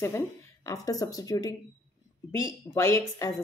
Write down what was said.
7. After substituting byx as a